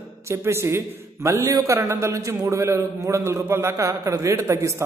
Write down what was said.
చెప్పేసి మళ్ళీ ఒక 200 నుంచి 300 రూపాయల దాకా అక్కడ రేటు తగ్గిస్తా.